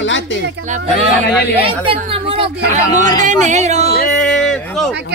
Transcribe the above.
Este es un amor de negro.